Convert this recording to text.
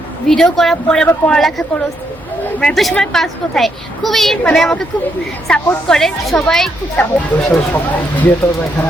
Video করার পরে আবার পড়ালেখা করো, মানে এত সময় পাস কোথায়? খুবই মানে আমাকে খুব সাপোর্ট করে, সবাই খুব সাপোর্ট। বরিশালের সব ক্রিয়েটররা এখানে।